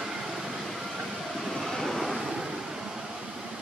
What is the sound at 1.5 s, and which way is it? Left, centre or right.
Vehicle, centre.